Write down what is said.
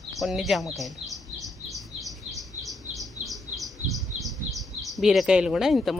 కొన్ని జామకాయలు, బీరకాయలు కూడా ఇంత.